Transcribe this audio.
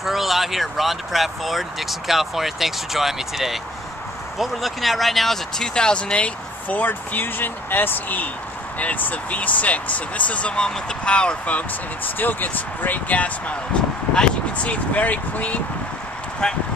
Pearl out here at Ron DePratt Ford in Dixon, California. Thanks for joining me today. What we're looking at right now is a 2008 Ford Fusion SE, and it's the V6. So this is the one with the power, folks, and it still gets great gas mileage. As you can see, it's very clean.